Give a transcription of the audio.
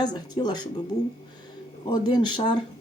Я захотіла, щоб був один шар.